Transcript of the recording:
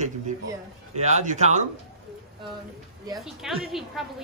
Kicking people. Yeah. Yeah, do you count them? Yeah. If he counted, he'd probably.